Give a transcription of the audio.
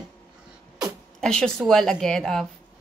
As usual again,